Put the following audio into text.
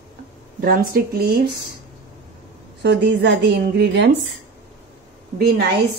Drumstick leaves. So these are the ingredients. Be nice.